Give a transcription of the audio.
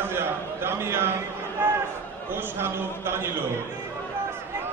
Damian Koşhanov Danilo.